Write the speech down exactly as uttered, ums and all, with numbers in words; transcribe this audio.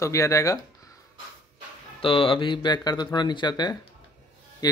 तो अभी आ जाएगा। तो अभी बैक करते थोड़ा नीचे आते हैं। ये।